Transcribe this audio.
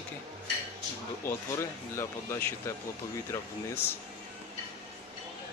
Якби отвори для подачі теплого повітря вниз.